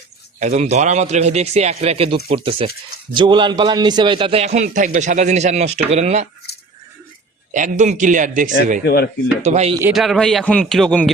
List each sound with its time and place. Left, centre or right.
0.3 s a man's voice: right
7.5 s speech: right
8.8 s speech: left
9.4 s a man's voice: right
9.8 s a man's voice: centre